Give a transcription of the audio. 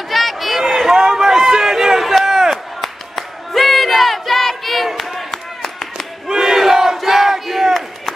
Jackie! Where my seniors at? Senior Jackie! We love Jackie!